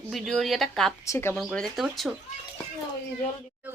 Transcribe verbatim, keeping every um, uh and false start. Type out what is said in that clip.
Video ইয়েটা কাঁপছে কেমন করে দেখতে পাচ্ছ?